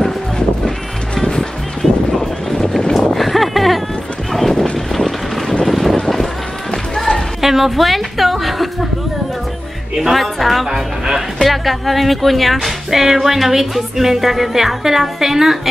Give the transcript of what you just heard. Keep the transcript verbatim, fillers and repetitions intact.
Hemos vuelto. Hemos estado en la casa de mi cuñada. Eh, bueno, bichis, mientras que se hace la cena,